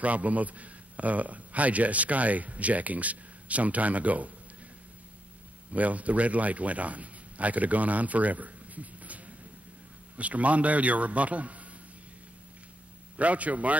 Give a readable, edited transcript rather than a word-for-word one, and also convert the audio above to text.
Problem of skyjackings some time ago. Well, the red light went on. I could have gone on forever. Mr. Mondale, your rebuttal? Groucho Marx.